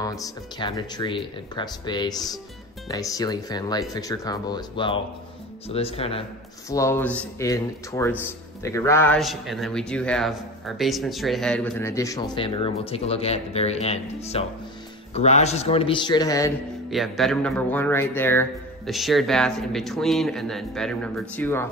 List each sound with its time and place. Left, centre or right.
0.0 s a man's voice: centre
16.9 s speech: centre